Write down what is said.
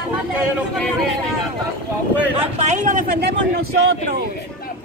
Ustedes lo que venden hasta su abuela. Al país lo defendemos nosotros.